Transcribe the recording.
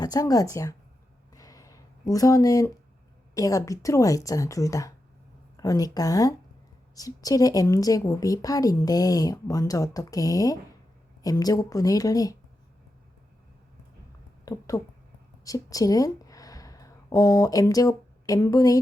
마찬가지야. 우선은 얘가 밑으로 와 있잖아, 둘 다. 그러니까 17의 m제곱이 8인데 먼저 어떻게 해? m제곱분의 1을 해. 톡톡. 17은 m제곱 m분의